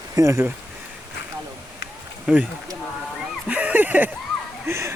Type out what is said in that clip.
Uy.